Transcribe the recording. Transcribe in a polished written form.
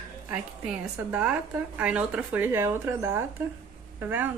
Aqui tem essa data, aí na outra folha já é outra data, tá vendo?